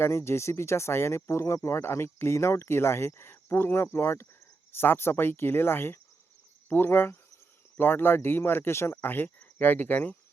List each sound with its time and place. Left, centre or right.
0.0 s speech: left